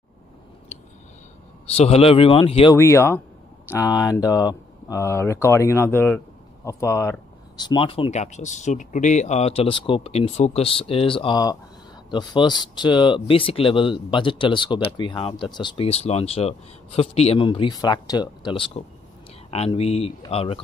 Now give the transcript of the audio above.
So hello everyone, here we are and recording another of our smartphone captures. So today our telescope in focus is the first basic level budget telescope that we have. That's a Space Launcher 50mm refractor telescope, and we are recording.